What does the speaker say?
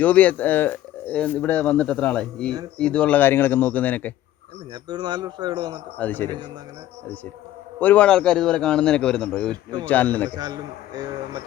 ജോബി ഇവിടെ വന്നിട്ട് എത്ര നാളായി ഈ ഇതുപോലുള്ള കാര്യങ്ങളൊക്കെ നോക്കുന്നതിനൊക്കെ? അല്ല, ഞാൻ ഇപ്പോൾ ഒരു 4 വർഷം ഇവിടെ വന്നിട്ട്. അത് ശരി. കഴിഞ്ഞ് അങ്ങനെ. അത് ശരി. ഒരുപാട് ആൾക്കാർ ഇതുപോലെ കാണുന്നതിനൊക്കെ വരുന്നുണ്ടോ ചാനലിൽ നിന്നൊക്കെ? ചാനലും.